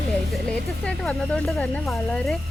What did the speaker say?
latest ആയിട്ട് വന്നതുകൊണ്ട് തന്നെ വളരെ